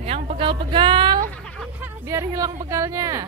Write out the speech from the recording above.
Yang pegal-pegal, biar hilang pegalnya.